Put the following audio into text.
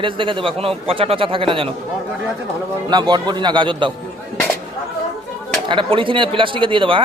Fresh দেখে দেবা, কোনো পচা টচা থাকে না যেন। না বটবটি না, গাজর দাও। একটা পলিথিনে প্লাস্টিকে দিয়ে দেবা।